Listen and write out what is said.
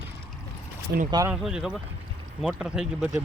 એનું કારણ શું છે ખબર? મોટર થઈ ગઈ બધે.